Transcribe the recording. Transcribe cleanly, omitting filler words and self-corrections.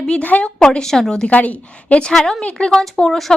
বিধায়ক পরেশচন্দ্র অধিকারী। এছাড়াও মেখলিগঞ্জ পৌরসভা।